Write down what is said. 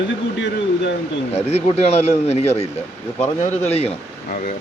കൂട്ടിയൊരു ഇതാണെന്ന് തോന്നുന്നു. കരുതി കൂട്ടിയാണല്ലോ എന്ന് എനിക്കറിയില്ല. ഇത് പറഞ്ഞവർ തെളിയിക്കണം. അതെ.